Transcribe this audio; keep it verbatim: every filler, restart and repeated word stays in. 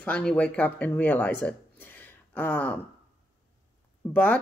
Finally wake up and realize it. Um, but